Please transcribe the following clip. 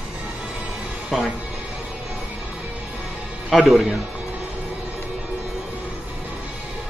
Fine. I'll do it again.